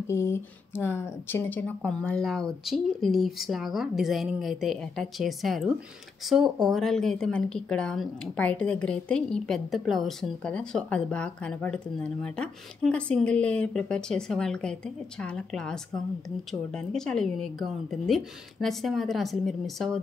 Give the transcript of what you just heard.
చిన్న చిన్న కొమ్మల్లా వచ్చి లీవ్స్ లాగా డిజైనింగ్ అయితే అటాచ్ చేశారు. సో ఓవరాల్గా అయితే మనకి ఇక్కడ పైట దగ్గర అయితే ఈ పెద్ద ఫ్లవర్స్ ఉంది కదా, సో అది బాగా కనబడుతుంది అనమాట. ఇంకా single layer prepare చేసే వాళ్ళకైతే చాలా క్లాస్గా ఉంటుంది, చూడడానికి చాలా యూనిక్గా ఉంటుంది. నచ్చితే మాత్రం అసలు మీరు మిస్ అవ్వద్దు.